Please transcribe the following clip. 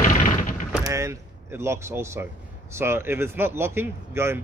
And it locks also. So if it's not locking, going